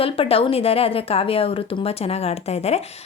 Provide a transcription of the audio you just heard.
ಸ್ವಲ್ಪ ಡೌನ್ ಇದ್ದಾರೆ, ಆದರೆ ಕಾವ್ಯ ಅವರು ತುಂಬ ಚೆನ್ನಾಗಿ ಆಡ್ತಾ ಇದ್ದಾರೆ.